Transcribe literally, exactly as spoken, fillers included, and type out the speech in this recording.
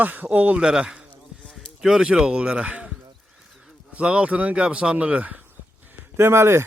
Oğuldərə. Görükür Oğuldərə. Zağaltının qəbristanlığı. Deməli,